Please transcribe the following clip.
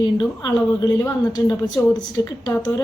വീണ്ടും അളവുകളിൽ വന്നിട്ടുണ്ട്. അപ്പോൾ ചോദിച്ചിട്ട് കിട്ടാത്തവർ.